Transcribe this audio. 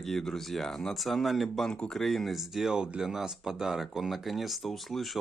Дорогие друзья, Национальный банк Украины сделал для нас подарок. Он наконец-то услышал.